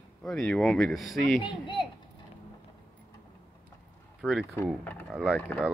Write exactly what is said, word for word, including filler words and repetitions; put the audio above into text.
What do you want me to see? Pretty cool. I like it. I